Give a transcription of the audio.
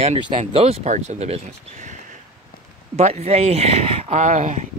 Understand those parts of the business. But they